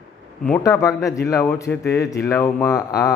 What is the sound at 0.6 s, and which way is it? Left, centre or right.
A man's voice, centre.